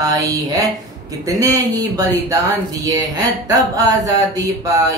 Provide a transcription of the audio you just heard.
है, कितने ही बलिदान दिए हैं तब आजादी पाई।